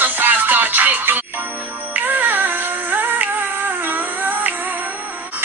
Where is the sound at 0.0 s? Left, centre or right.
Right.